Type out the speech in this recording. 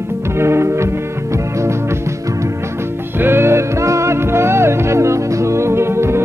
እናተጨነቕኩ።